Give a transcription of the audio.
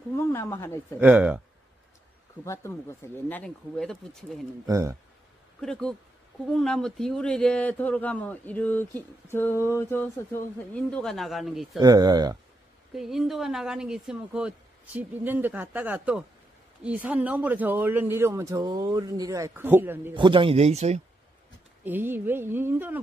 구멍나무 하나 있어요. 예, 예. 그 밭도 묵어서 옛날엔 그 외도 붙이고 했는데. 예. 그래 그 구멍나무 뒤로 이래 돌아가면 이렇게 저서 인도가 나가는 게 있어요. 예, 예, 예. 그 인도가 나가는 게 있으면 그 집 있는 데 갔다가 또 이 산 너머로 저로 내려오면 저로 내려가요. 큰 길로 내려가요. 포장이 돼 있어요? 에이, 왜 인도는.